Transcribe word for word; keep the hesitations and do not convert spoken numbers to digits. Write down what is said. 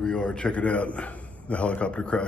We are, check it out, the helicopter crash.